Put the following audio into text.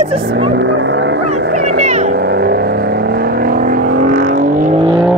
It's a smoke coming down.